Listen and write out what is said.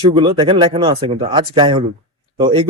গুলো দেখেন লেখানো আছে কিন্তু আজ গায়ে হলুদ। তো।